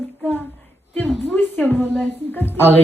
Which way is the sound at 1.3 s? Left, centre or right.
Left.